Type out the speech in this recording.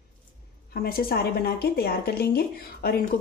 हम ऐसे सारे बना के तैयार कर लेंगे और इनको।